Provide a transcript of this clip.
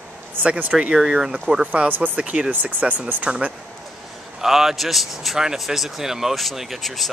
Second straight year you're in the quarterfinals. What's the key to success in this tournament? Just trying to physically and emotionally get yourself.